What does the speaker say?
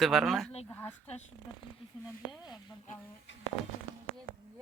পারো না? আসলে ঘাসটা শুদ্ধ তুলতেছি না যে একবার বাড়িতে নিয়ে গিয়ে ধুয়ে।